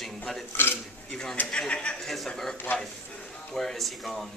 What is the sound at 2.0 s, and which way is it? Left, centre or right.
Speech, centre.